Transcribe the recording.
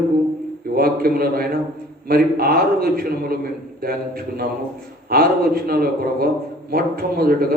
ఈ వాక్యములో నాయన మరి 6 వచనములు మేము ధ్యానించుకున్నాము. 6 వచనాల ప్రభు మొట్టమొదటగా.